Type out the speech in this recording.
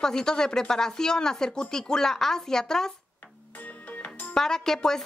Pasitos de preparación, hacer cutícula hacia atrás para que pues